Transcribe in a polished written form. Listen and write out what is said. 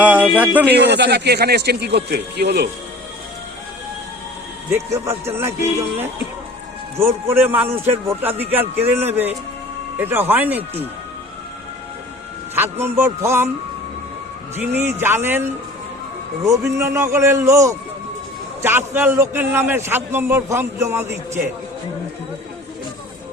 একদম। কি হলো দাদা, কি এখানে এসছেন কি করতে, কি হলো? দেখতে পাচ্ছেন না কি জন্য জোর করে মানুষের ভোটাধিকার কেড়ে নেবে, এটা হয় নাকি? 7 নম্বর ফর্ম যিনি জানেন রবীন্দ্রনগরের লোক, চারটার লোকের নামে 7 নম্বর ফর্ম জমা দিচ্ছে।